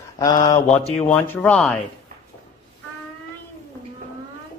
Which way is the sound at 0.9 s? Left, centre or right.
Centre.